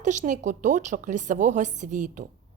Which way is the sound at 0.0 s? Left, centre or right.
Right.